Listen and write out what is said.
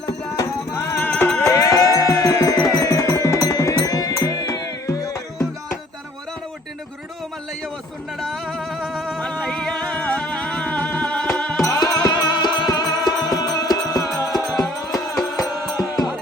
ఎవరు కాదు, తన వరాన పుట్టిండు గురుడు మల్లయ్య వస్తున్నాడా. మల్లయ్య.